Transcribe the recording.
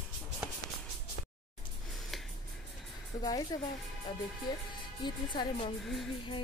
तो गाइस अब आप देखिए कि इतने सारे मंगूस भी हैं।